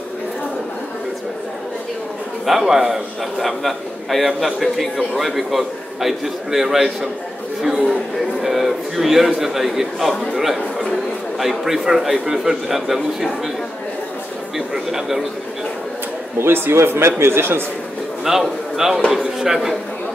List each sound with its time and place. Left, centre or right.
2.4 s a man's voice: centre
10.4 s chatter: centre
11.3 s a man's voice: centre
14.7 s a man's voice: centre
16.3 s a man's voice: right
18.2 s a man's voice: centre